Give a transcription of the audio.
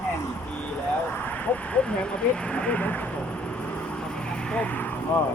แห้งอีกทีแล้ว อบแห้งเอาไปเฮ็ด เอาไปเฮ็ดหยัง ต้ม อ๋อ